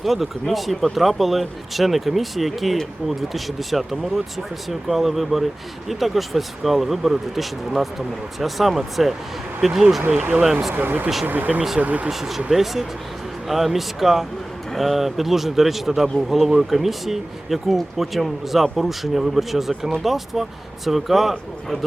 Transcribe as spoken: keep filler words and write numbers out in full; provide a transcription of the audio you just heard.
Складу комісії потрапили члени комісії, які у дві тисячі десятому році фальсифікували вибори, і також фальсифікували вибори у дві тисячі дванадцятому році. А саме це Підлужний і Лемська дві тисячі, комісія дві тисячі десять, а, міська. Е, Підлужний, до речі, тоді був головою комісії, яку потім за порушення виборчого законодавства Ц В К.